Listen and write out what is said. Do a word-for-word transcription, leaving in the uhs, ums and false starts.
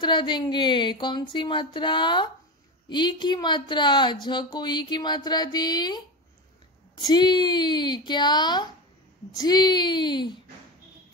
देंगे। कौन सी मात्रा? ई की मात्रा। झ को ई की मात्रा दी, झी। क्या? झी।